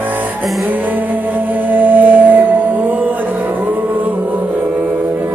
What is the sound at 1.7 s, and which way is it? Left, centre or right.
Music, right.